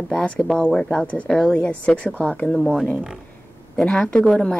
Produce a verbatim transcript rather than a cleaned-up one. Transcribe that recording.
Basketball workouts as early as six o'clock in the morning, then have to go to my